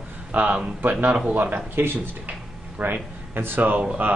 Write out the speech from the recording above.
But not a whole lot of applications do, right? And so.